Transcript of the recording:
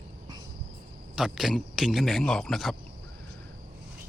ตัดกิ่งแขนงออกนะครับ